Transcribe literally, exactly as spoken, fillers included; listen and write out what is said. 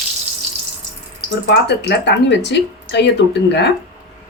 ஒரு பாத்திரத்தில் தண்ணி வச்சு கையை தொட்டுங்க.